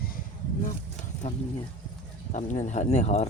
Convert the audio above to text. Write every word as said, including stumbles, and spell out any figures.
Ну, там не, там не, га- не гарно.